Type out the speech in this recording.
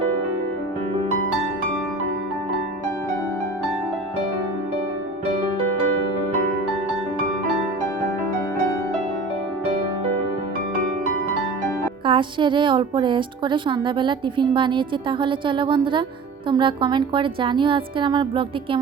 কাজ সেরে অল্প রেস্ট করে সন্ধ্যাবেলা টিফিন বানিয়েছি। তাহলে চলো বন্ধুরা, তোমরা কমেন্ট করে জানিও আজকের আমার ব্লগটি কেমন।